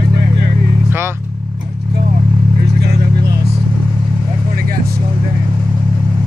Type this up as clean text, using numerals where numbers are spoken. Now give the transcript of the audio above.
Huh? There's the car. There's the car that we lost. That's when it got slowed down.